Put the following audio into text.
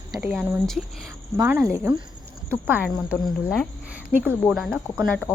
Net ಯಾನ್ ಒಂಜಿ ಬಾಣಲೆಗ್ ತುಪ್ಪ ಆ್ಯಡ್ ಮಂತೊಂದುಲ್ಲೆ. ನಿಕುಲು ಬೋಡಾಂಡ ಕೊಕೊನಟ್.